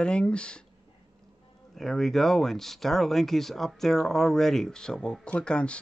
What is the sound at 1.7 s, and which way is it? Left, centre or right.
Speech, centre.